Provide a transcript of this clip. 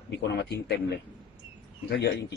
มีคนเอามาทิ้งเต็มเลย มันก็เยอะจริงๆ